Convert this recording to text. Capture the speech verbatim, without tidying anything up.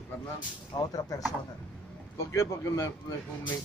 Carnal. A otra persona. ¿Por qué? Porque me, me, me